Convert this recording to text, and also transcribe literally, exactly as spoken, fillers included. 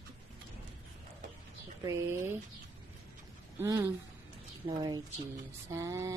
Pray. Mm. Lord Jesus.